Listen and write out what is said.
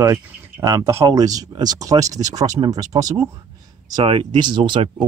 So the hole is as close to this cross member as possible. So this is also